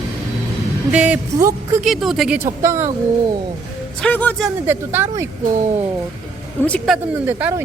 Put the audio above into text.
근데 부엌 크기도 되게 적당하고 설거지 하는데 또 따로 있고 음식 다듬는 데 따로.